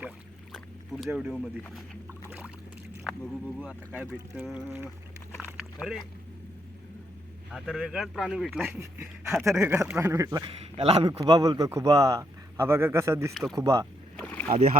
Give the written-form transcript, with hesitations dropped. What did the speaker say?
पुढच्या व्हिडिओमध्ये. बघू बघू आता काय भेटतं. अरे, हा तर वेगळाच प्राणी भेटला, हा तर वेगळाच प्राणी भेटला. याला आम्ही खुबा बोलतो, खुबा. हा बघा कसा दिसतो खुबा. आधी हा.